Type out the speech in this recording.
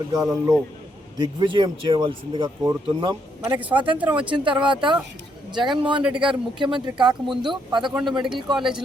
వర్గాలలో దిగ్విజయం చేయవలసిందిగా కోరుతున్నాం. మనకి స్వాతంత్రం వచ్చిన తర్వాత జగన్మోహన్ రెడ్డి గారు ముఖ్యమంత్రి కాకముందు 11 మెడికల్ కాలేజీలు.